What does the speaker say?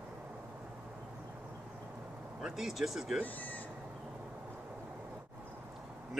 Aren't these just as good?